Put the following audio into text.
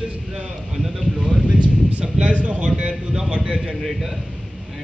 This is another blower which supplies the hot air to the hot air generator.